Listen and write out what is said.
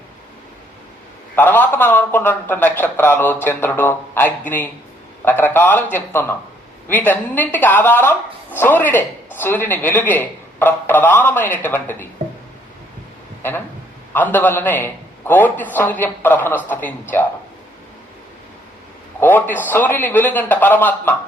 తర్వాత మనం అనుకున్నటువంటి నక్షత్రాలు, చంద్రుడు, అగ్ని, రకరకాలుగా చెప్తున్నాం. వీటన్నింటికి ఆధారం సూర్యుడే. సూర్యుని వెలుగే ప్రధానమైనటువంటిది. అందువల్లనే కోటి సూర్య ప్రభను స్తుతించారు. కోటి సూర్యుని వెలుగంట పరమాత్మ.